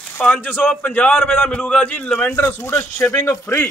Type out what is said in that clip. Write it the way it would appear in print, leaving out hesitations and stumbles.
550 روپے دا ملو گا جی lavender suit, shipping free.